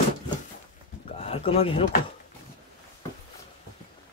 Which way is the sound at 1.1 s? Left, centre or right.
Centre.